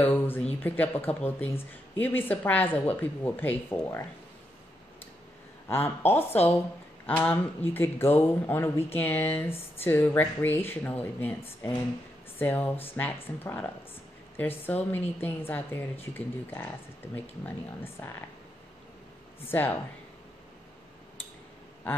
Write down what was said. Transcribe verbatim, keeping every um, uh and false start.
And you picked up a couple of things, you'd be surprised at what people will pay for. Um, also, um, you could go on the weekends to recreational events and sell snacks and products. There's so many things out there that you can do, guys, to make your money on the side. So,